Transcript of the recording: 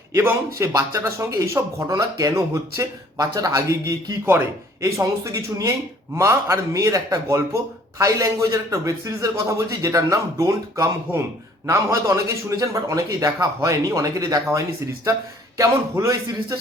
এবং সে বাচ্চাটার সঙ্গে এইসব ঘটনা কেন হচ্ছে, বাচ্চাটা আগে গিয়ে কি করে, এই সমস্ত কিছু নিয়েই মা আর মেয়ের একটা গল্প। থাই ল্যাঙ্গুয়েজের একটা ওয়েব সিরিজের কথা বলছি, যেটার নাম don't come home. নাম হয়তো অনেকেই শুনেছেন, বাট অনেকেই দেখা হয়নি, অনেকেরই দেখা হয়নি সিরিজটা। কেমন হলো এই সিরিজটা?